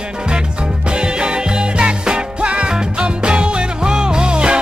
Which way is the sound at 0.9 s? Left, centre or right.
Right.